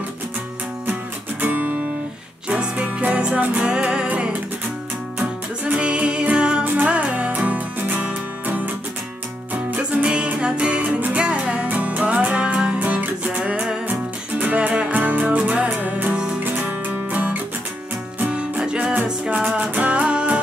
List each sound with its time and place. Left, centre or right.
1.4 s music: right
2.5 s music: right
3.6 s music: centre
5.7 s music: right
6.6 s music: right
9.7 s music: right
10.0 s music: right
14.4 s music: right
16.4 s music: right
18.8 s music: right
19.0 s music: centre
19.5 s music: right